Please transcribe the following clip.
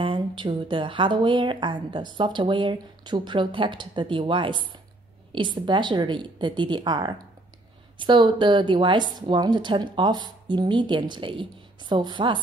To the hardware and the software to protect the device, especially the DDR. So the device won't turn off immediately so fast.